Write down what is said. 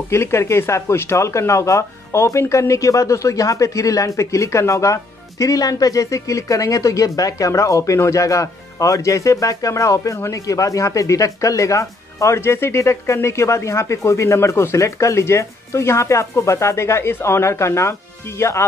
Click करके इस app को इंस्टॉल करना होगा। ओपन करने के बाद दोस्तों यहाँ पे 3 लाइन पे क्लिक करना होगा। 3 लाइन पे जैसे क्लिक करेंगे तो ये back camera open हो जाएगा और जैसे back camera open होने के बाद यहाँ पे डिटेक्ट कर लेगा और जैसे डिटेक्ट करने के बाद यहाँ पे कोई भी नंबर को सिलेक्ट कर लीजिए तो यहाँ पे आपको बता देगा इस ऑनर का नाम कि यह।